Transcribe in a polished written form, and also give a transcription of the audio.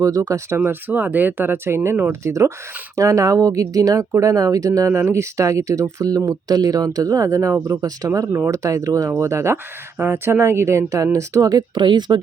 Customers ಅದೇ ಥರ ಚೈನ್ನೇ ನೋಡ್ತಿದ್ರು. ನಾವು ಹೋಗಿದ್ದ ದಿನ ಕೂಡ ನಾವು ಇದನ್ನು, ನನಗಿಷ್ಟ ಆಗಿತ್ತು, ಇದು ಫುಲ್ ಮುತ್ತಲ್ಲಿರೋವಂಥದ್ದು. ಅದನ್ನು ಒಬ್ಬರು ಕಸ್ಟಮರ್ ನೋಡ್ತಾಯಿದ್ರು ನಾವು ಹೋದಾಗ. ಚೆನ್ನಾಗಿದೆ ಅಂತ ಅನ್ನಿಸ್ತು. ಹಾಗೆ ಪ್ರೈಸ್ ಬಗ್ಗೆ.